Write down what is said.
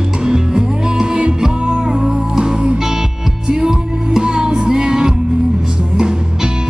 It ain't far away, 200 miles down the interstate.